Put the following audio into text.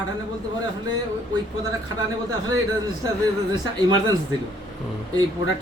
খাটানে বলতে পারে আসলে ওই কথাটা খাটানে বলতে আসলে এটা জিনিসটা ইমার্জেন্সি ছিল। এই প্রোডাক্ট।